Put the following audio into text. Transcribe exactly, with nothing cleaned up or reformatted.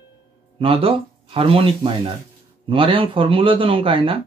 नोआ दो harmonic minor. नोआ रेयां फॉर्मूला दो नोंकायना।